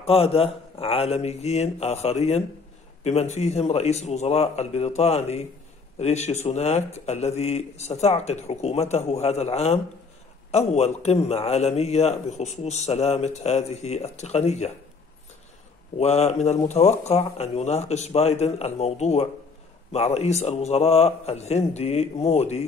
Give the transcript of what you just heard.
قادة عالميين آخرين بمن فيهم رئيس الوزراء البريطاني ريشي سوناك الذي ستعقد حكومته هذا العام أول قمة عالمية بخصوص سلامة هذه التقنية. ومن المتوقع أن يناقش بايدن الموضوع مع رئيس الوزراء الهندي مودي.